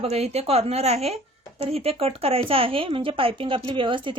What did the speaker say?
बघा, इथे कॉर्नर आहे, तर इथे कट करायचं आहे, म्हणजे पायपिंग आपली व्यवस्थित.